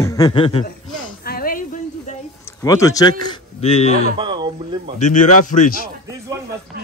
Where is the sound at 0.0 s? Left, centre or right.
Centre.